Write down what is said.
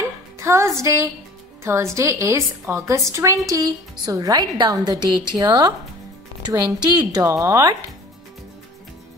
Thursday. Thursday is August 20. So write down the date here. 20 dot.